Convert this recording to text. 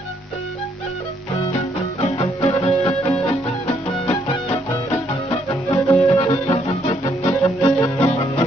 (no speech)